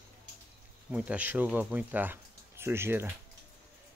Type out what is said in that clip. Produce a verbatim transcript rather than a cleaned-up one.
Muita chuva, muita sujeira.